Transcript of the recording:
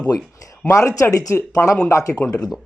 പോയി മറിച്ചടിച്ച് പണമുണ്ടാക്കിക്കൊണ്ടിരുന്നു.